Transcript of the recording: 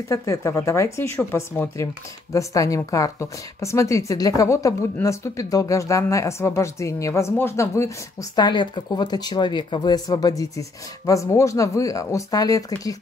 От этого. Давайте еще посмотрим, достанем карту. Посмотрите, для кого-то наступит долгожданное освобождение. Возможно, вы устали от какого-то человека, вы освободитесь. Возможно, вы устали от каких-то